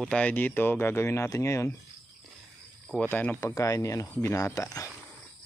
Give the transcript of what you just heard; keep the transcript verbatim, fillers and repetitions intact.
Tayo dito, gagawin natin ngayon. Kuha tayo ng pagkain ni ano, binata.